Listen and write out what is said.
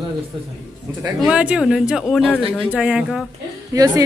उहाँ चाहिँ हुनुहुन्छ, ओनर हुनुहुन्छ यहाँको। यो।